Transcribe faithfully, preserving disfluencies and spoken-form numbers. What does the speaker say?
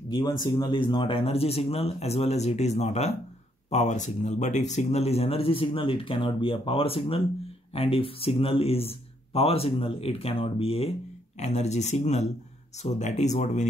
Given signal is not energy signal as well as it is not a power signal. But if signal is energy signal, it cannot be a power signal, and if signal is power signal, it cannot be a energy signal. So that is what we